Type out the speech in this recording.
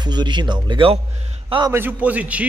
Original, legal? Ah, mas e o positivo?